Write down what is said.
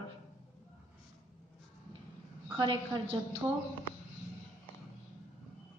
ખરેખર જથ્થો.